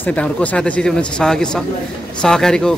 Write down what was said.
हाम्रो कोषाध्यक्ष हुनुहुन्छ सहकारीको।